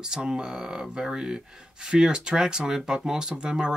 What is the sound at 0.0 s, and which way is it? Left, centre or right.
Speech, centre.